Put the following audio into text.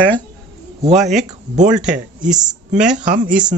है वह एक बोल्ट है। इसमें हम इस